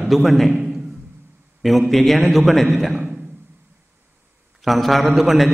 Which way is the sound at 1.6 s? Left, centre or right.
Centre.